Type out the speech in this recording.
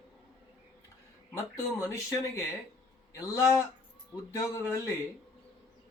ಮತ್ತು ಮನುಷ್ಯನಿಗೆ ಎಲ್ಲ ಉದ್ಯೋಗಗಳಲ್ಲಿ.